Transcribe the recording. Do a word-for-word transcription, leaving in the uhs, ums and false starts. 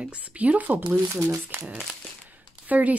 Beautiful blues in this kit. thirty.